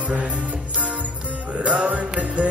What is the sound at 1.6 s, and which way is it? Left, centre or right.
Music, right.